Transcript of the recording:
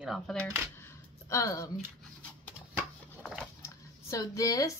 Get off of there. So this